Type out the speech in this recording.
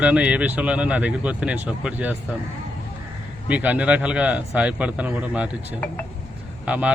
ఎప్పుడైనా ఏ విషయంలోనైనా నా దగ్గరికి వస్తే నేను సపోర్ట్ చేస్తాను, మీకు అన్ని రకాలుగా సహాయపడతాను కూడా మాట ఇచ్చాను. ఆ మాట.